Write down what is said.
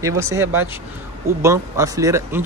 E você rebate o banco, a fileira em